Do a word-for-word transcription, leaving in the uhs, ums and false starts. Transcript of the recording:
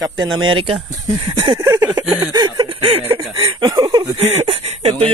Captain America. Captain America. Ito.